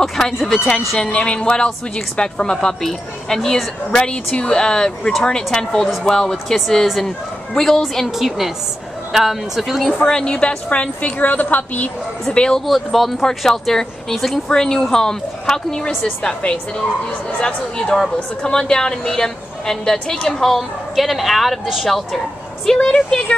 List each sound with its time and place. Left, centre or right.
0.0 s speech: centre
1.0 s a woman's voice: left; by 3.6 s centre
3.9 s a woman's voice: centre
9.1 s speech: centre
10.0 s a woman's voice: centre; by 11.9 s left
12.3 s a woman's voice: centre
12.6 s a woman's voice: centre
22.7 s a woman's voice: centre